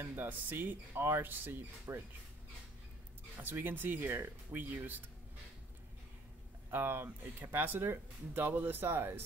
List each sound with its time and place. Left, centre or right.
0.0 s speech: right
3.3 s speech: right
6.7 s speech: right